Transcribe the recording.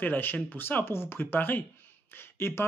Fait la chaîne pour ça, pour vous préparer. Et pendant